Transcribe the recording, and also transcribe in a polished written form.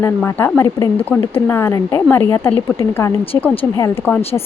అనమాట. మరి ఇప్పుడు ఎందుకు వండుతున్నా అనంటే, మరియా తల్లి పుట్టిన కాడ నుంచి కొంచెం హెల్త్ కాన్షియస్.